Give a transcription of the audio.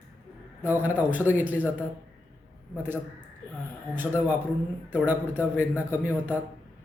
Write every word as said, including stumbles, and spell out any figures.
दवाखान्यात औषधं घेतली जातात. मग त्याच्यात औषधं वापरून तेवढ्यापुरत्या वेदना कमी होतात.